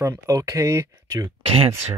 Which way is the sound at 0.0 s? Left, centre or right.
Right.